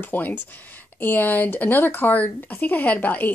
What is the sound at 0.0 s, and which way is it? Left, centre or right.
A woman's voice, left.